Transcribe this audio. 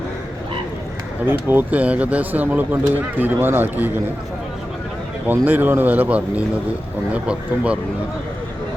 അപ്പോൾ ഈ പോത്ത് ഏകദേശം നമ്മൾ കൊണ്ട് തീരുമാനമാക്കിയിരിക്കണ്. 1.20 വില പറഞ്ഞിരുന്നത്, 1.10 പറഞ്ഞ്.